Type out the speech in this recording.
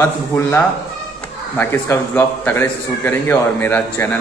मत भूलना। बाकी इसका ब्लॉग तगड़े से शूट करेंगे और मेरा चैनल।